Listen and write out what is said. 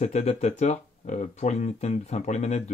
Cet adaptateur pour les Nintendo, enfin pour les manettes.